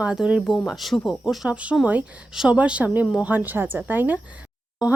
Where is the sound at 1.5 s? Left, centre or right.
Centre.